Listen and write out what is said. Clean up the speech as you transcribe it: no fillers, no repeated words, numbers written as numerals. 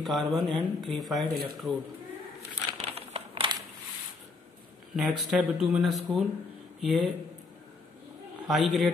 Carbon and graphite electrode. Next है bituminous कोल। ये high grade